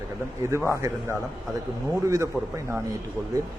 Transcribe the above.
இருக்கட்டும், எதுவாக இருந்தாலும் அதுக்கு 100% பொறுப்பை நான் ஏற்றுக்கொள்வேன்.